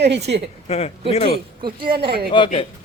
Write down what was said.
കുട്ടി തന്നെ. ഓക്കെ.